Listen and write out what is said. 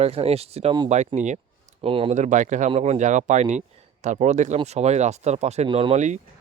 এখানে এসেছিলাম বাইক নিয়ে এবং আমাদের বাইক রাখার আমরা কোনো জায়গা পাইনি। তারপরেও দেখলাম সবাই রাস্তার পাশে নর্মালি।